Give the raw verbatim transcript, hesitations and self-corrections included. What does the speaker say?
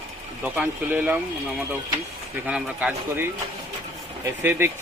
দোকান চলে এলাম, মানে আমাদের অফিস, সেখানে আমরা কাজ করি। এসে দেখছি।